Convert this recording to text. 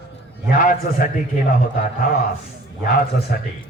याच साठी केला होता टास, याच साठी.